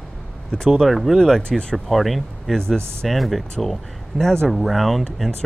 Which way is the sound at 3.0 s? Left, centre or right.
Centre.